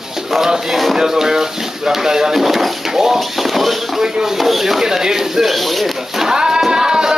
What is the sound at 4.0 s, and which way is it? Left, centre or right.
Speech, centre.